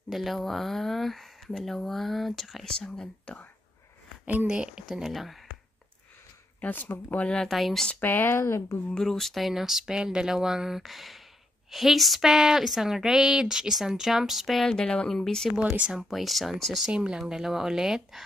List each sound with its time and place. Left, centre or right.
0.1 s a woman's voice: centre
4.5 s speech: centre
4.8 s a woman's voice: centre
6.6 s speech: left
7.3 s a woman's voice: centre
8.0 s speech: left
8.9 s a woman's voice: centre
14.7 s speech: centre
15.5 s speech: right
16.0 s a woman's voice: centre
16.8 s speech: centre